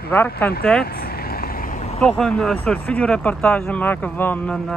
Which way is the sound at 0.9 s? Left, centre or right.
Left.